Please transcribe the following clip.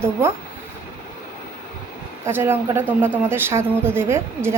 দেবো। কাঁচা লঙ্কাটা তোমরা তোমাদের স্বাদ মতো দেবে। যেটা।